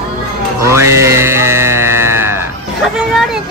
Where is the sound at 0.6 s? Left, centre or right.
Centre.